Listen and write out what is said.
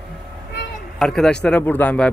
Arkadaşlara buradan bay.